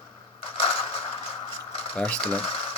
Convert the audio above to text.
Kaçtı lan?